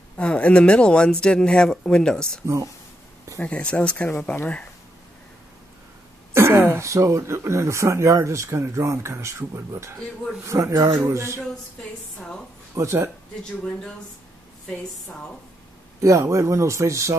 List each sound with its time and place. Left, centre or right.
0.2 s speech: centre
2.4 s speech: right
3.4 s speech: centre
6.3 s throat clearing: right
6.7 s speech: right
12.2 s speech: centre
12.7 s speech: right
13.4 s speech: centre
16.0 s speech: right